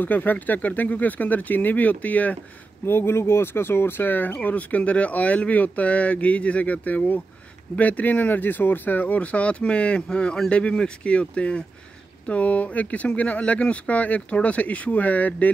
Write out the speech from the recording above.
उसका effect check करते हैं, क्योंकि उसके अंदर चीनी भी होती है, वो ग्लूकोज का सोर्स है, और उसके अंदर ऑयल भी होता है, घी जिसे कहते हैं, वो बेहतरीन एनर्जी सोर्स है, और साथ में अंडे भी मिक्स किए होते हैं। तो एक किस्म के ना, लेकिन उसका एक थोड़ा सा इशू है।